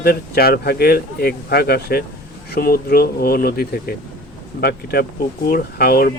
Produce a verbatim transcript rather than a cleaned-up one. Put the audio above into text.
চার ভাগের এক ভাগ আসে সমুদ্র ও নদী থেকে, বাকিটা পুকুর, হাওর।